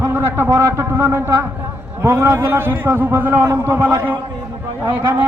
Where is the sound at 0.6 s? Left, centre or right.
Right.